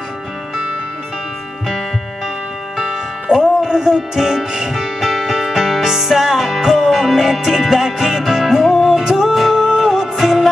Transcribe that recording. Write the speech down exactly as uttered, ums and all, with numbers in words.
Ordutik sakonetik dakit mutu.